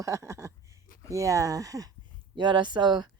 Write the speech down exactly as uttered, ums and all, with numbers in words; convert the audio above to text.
Yeah, you are so.